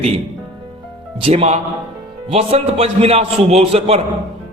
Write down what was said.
હતી, જેમાં વસંત પંચમીના શુભ અવસર પર.